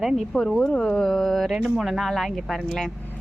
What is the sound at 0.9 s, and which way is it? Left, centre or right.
Speech, centre.